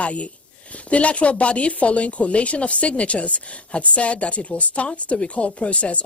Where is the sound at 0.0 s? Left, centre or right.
Left.